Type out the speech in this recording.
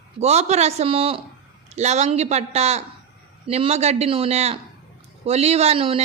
గోపరసము, లవంగి పట్ట, నిమ్మగడ్డి నూనె, ఒలీవా నూనె.